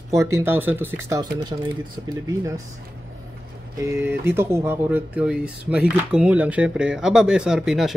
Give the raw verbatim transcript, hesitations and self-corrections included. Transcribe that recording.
fourteen thousand to six thousand na siya ngayon dito sa Pilipinas. Eh, dito kuha ko rito is mahigit kumulang, syempre, above S R P na.